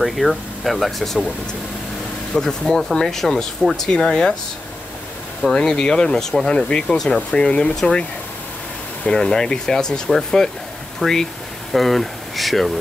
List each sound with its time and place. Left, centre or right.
0.0 s speech: centre
2.3 s speech: centre
5.4 s speech: centre
9.1 s speech: centre